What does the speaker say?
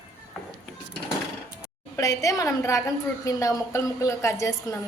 ఇప్పుడైతే మనం dragon fruit మీద ముక్కలు ముక్కలుగా కట్ చేసుకున్నాం.